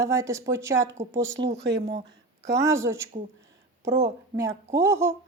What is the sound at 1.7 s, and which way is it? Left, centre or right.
Speech, right.